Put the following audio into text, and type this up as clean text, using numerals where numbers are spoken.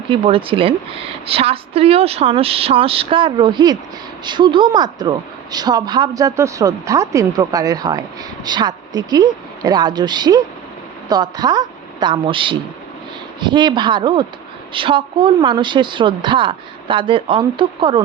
কি বলেছিলেন? শাস্ত্রীয় সংস্কার রহিত শুধুমাত্র স্বভাবজাত শ্রদ্ধা তিন প্রকারের হয়: সাত্ত্বিকী, রাজসী তথা তামসী। হে ভারত, সকল মানুষের শ্রদ্ধা তাদের অন্তঃকরণ।